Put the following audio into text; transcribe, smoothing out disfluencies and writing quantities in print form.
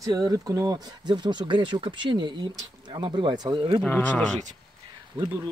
Рыбку, но дело в том, что горячего копчения, и она обрывается. Рыбу лучше ложить. Рыбу.